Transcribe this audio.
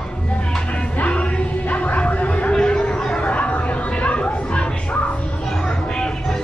Never, never, ever, ever, ever, ever, ever, ever, ever, ever.